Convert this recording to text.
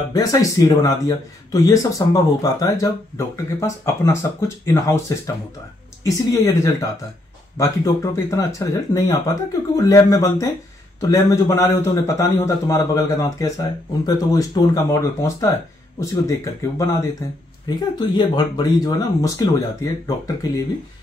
वैसा ही शेड बना दिया। तो ये सब संभव हो पाता है जब डॉक्टर के पास अपना सब कुछ in house system होता है, इसलिए ये रिजल्ट आता है। बाकी डॉक्टरों पे इतना अच्छा रिजल्ट नहीं आ पाता क्योंकि वो लैब में बनते हैं, तो लैब में जो बना रहे होते हैं उन्हें पता नहीं होता तुम्हारा बगल का दांत कैसा है, उन पे तो वो स्टोन का मॉडल पहुंचता है, उसी को देख करके वो बना देते हैं। ठीक है, तो ये बहुत बड़ी जो है ना मुश्किल हो जाती है डॉक्टर के लिए भी।